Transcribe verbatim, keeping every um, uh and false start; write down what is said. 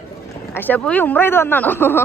അശപ്പൂവി ഉമ്ര ചെയ്ത് വന്നാണോ?